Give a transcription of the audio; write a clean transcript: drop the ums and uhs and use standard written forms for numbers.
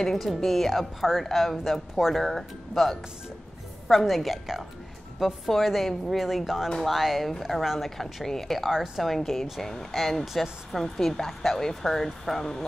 To be a part of the Porter books from the get-go. Before they've really gone live around the country, they are so engaging, and just from feedback that we've heard from